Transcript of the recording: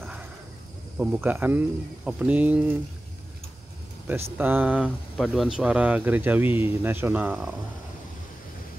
Pembukaan opening Pesta Paduan Suara Gerejawi Nasional.